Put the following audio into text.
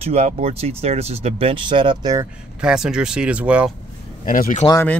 Two outboard seats there. This is the bench setup there, passenger seat as well. And as we climb in,